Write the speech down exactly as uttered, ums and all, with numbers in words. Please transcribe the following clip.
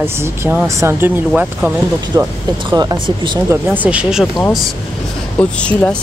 Basique, hein. C'est un deux mille watts quand même, donc il doit être assez puissant, il doit bien sécher je pense. Au-dessus là,